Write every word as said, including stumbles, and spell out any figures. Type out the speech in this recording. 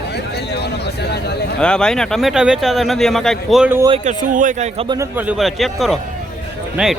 હવે આ ભાઈના ટમેટા વેચાતા નથી, એમાં કાંઈક ફોલ્ટ હોય કે શું હોય કાંઈ ખબર નથી પડતી. ઉપર ચેક કરો. નહીં.